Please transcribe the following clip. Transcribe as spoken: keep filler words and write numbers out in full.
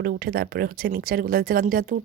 করে উঠে তারপরে হচ্ছে মিক্সচারগুলো। কারণ।